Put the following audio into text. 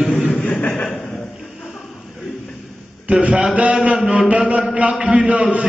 تے فائدہ انہاں نوٹاں دا ککھ وی نہ ہوسی۔